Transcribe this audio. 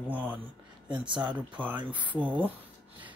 1 inside the Prime 4.